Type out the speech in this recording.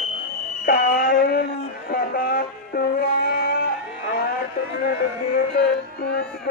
Time समाप्त हुआ, 8 minute बीते।